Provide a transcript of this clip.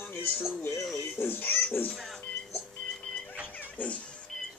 Is for Willie.